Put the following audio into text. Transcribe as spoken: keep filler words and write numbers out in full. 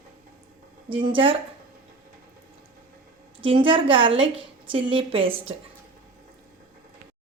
Ginger ginger garlic chilli paste.